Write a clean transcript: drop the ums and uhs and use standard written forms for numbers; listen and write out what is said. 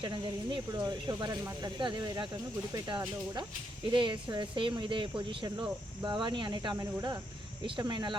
జరిగింది. ఇప్పుడు శోభారాణి మాట్లాడితే అదే రకంగా గుడిపేటలో కూడా ఇదే సేమ్ ఇదే పొజిషన్లో భవానీ అనేట ఆమెను కూడా ఇష్టమైన.